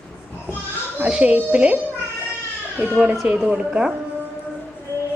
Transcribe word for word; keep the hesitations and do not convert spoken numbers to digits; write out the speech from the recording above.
ആ ഷേപ്പിൽ ഇതുപോലെ ചെയ്ത് കൊടുക്കുക.